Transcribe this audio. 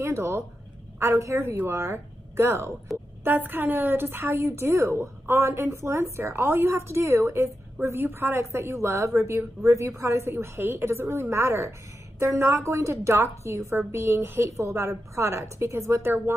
Handle. I don't care who you are, go. That's kind of just how you do on Influenster. All you have to do is review products that you love, review products that you hate. It doesn't really matter. They're not going to dock you for being hateful about a product, because what they're